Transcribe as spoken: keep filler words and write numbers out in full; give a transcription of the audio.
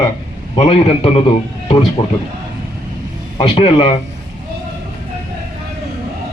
ಬಲ ಇದೆ ಅಂತ ಅನ್ನೋದು ತೋರಿಸ್ಕೊಡ್ತದೆ. ಅಷ್ಟೇ ಅಲ್ಲ.